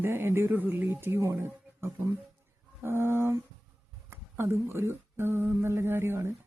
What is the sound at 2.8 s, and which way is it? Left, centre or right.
A woman's voice, right.